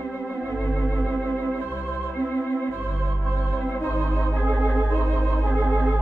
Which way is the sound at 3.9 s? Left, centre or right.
Right.